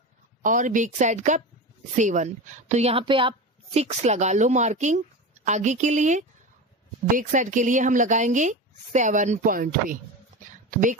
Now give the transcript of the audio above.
और back side का 7। तो यहाँ पे आप 6 लगा लो मार्किंग आगे के लिए, बैक साइड के लिए हम लगाएंगे 7 पॉइंट पे। तो बैक